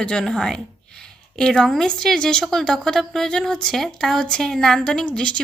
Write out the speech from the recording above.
প্রয়োজন হয়। এই রং মিস্ত্রির যে সকল দক্ষতা প্রয়োজন হচ্ছে তা হচ্ছে নান্দনিক দৃষ্টি।